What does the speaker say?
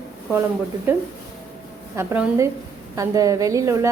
கோலம் போட்டுட்டு அப்புறம் வந்து அந்த வெளியில் உள்ள